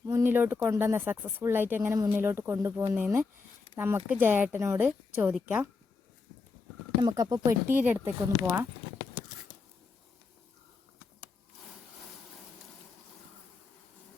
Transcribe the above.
മുന്നിലോട്ട് കൊണ്ടുവന്ന സക്സസ്ഫുള്ളായിട്ട് എങ്ങനെ മുന്നിലോട്ട് കൊണ്ടുപോകുന്നതെന്ന് നമുക്ക് ജയേട്ടനോട് ചോദിക്കാം. നമുക്കപ്പോൾ പെട്ടിയുടെ അടുത്തേക്കൊന്ന് പോവാം.